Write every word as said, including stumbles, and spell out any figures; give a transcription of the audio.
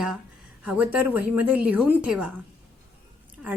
हवं तर वहीमध्ये लिहून ठेवा.